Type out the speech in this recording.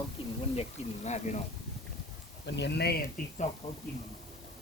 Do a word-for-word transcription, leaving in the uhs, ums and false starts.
กินมันอยากกินนะพี่น้อง มันเห็นใน TikTok เขากิน